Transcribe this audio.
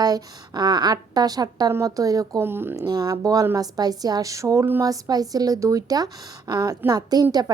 8টা 7টার মতো এরকম বোয়াল মাছ পাইছি। আর শোল মাছ পাইছিল 2টা, না 3টা।